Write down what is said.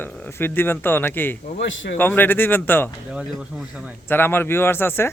Fit দিবেন তো নাকি? অবশ্যই। কম রেটে দিবেন তো? দেওয়া যাবে, সমস্যা নাই। যারা আমার ভিউয়ার্স আছে।